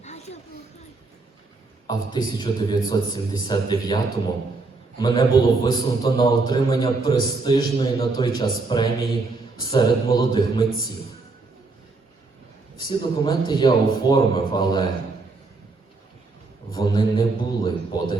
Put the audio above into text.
А в 1979-му мене було висунуто на отримання престижної на той час премії серед молодих митців. Всі документи я оформив, але вони не були подані.